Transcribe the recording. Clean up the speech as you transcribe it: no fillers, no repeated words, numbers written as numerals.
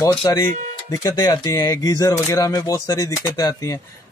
बहुत सारी दिक्कतें आती हैं, गीज़र वगैरह में बहुत सारी दिक्कतें आती हैं।